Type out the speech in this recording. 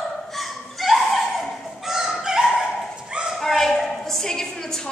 All right, let's take it from the top.